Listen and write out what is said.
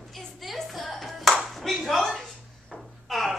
Is this a... We can call it a